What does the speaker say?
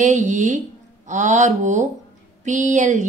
AEROPLANE.